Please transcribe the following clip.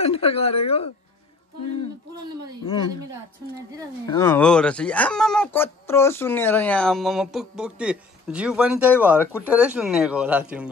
गरेको। हो रहेछ। आमामा कत्रो सुनेर यहाँ आमामा पुक पुक्ती जिउ पनि त्यही भएर कुटेरै सुन्नेको होला तिम्रो।